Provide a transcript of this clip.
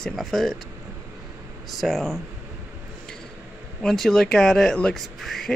See my foot. So once you look at it, it looks pretty.